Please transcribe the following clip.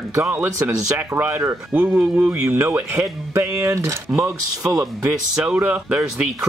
Gauntlets and a Zack Ryder woo woo woo you know it headband. Mugs full of Bisoda. There's the